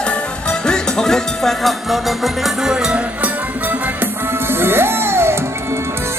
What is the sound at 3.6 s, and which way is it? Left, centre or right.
Music, right.